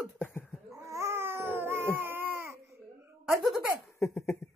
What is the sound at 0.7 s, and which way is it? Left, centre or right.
Cat, right.